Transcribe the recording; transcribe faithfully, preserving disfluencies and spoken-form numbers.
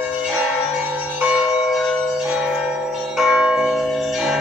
(no speech)